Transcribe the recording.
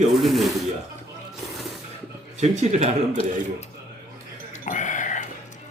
어울리는 애들이야. 정치를 하는 놈들이야 이거.